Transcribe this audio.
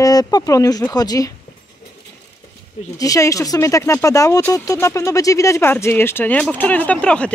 Poplon już wychodzi. Dzisiaj jeszcze w sumie tak napadało, to na pewno będzie widać bardziej jeszcze, nie? Bo wczoraj to tam trochę